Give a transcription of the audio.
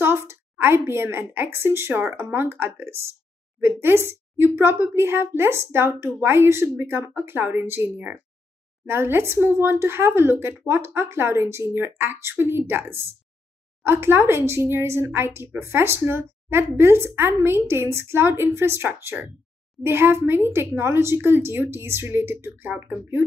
IBM, and Accenture, among others. With this, you probably have less doubt to why you should become a cloud engineer. Now let's move on to have a look at what a cloud engineer actually does. A cloud engineer is an IT professional that builds and maintains cloud infrastructure. They have many technological duties related to cloud computing.